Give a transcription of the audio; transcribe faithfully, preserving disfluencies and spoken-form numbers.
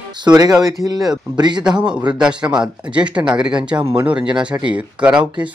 सोरेगाव येथील ब्रिजधाम वृद्धाश्रमात ज्येष्ठ नागरिकांच्या मनोरंजनासाठी कराओके.